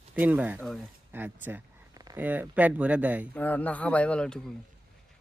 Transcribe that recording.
তিনবার? ওই। আচ্ছা, পেট ভরে দেয়? না, খাবাই ভালো টুকু।